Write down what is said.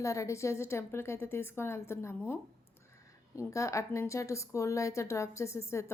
ఇలా రెడీ చేసి టెంపుల్కి అయితే తీసుకొని వెళ్తున్నాము. ఇంకా అటు నుంచి అటు స్కూల్లో అయితే డ్రాప్ చేసేసి అయితే.